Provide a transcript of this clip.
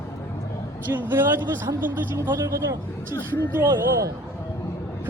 지금 그래가지고 삼성도 지금 거들거들 지금 힘들어요.